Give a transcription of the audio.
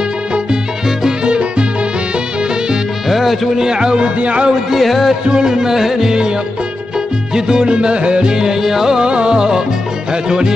هاتوني عودي عودي هاتوا المهرية، جدوا المهرية هاتوني.